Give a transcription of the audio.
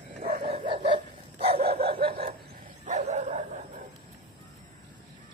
(no speech)